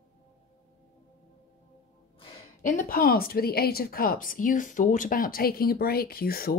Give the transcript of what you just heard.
In the past, with the Eight of Cups, you thought about taking a break. You thought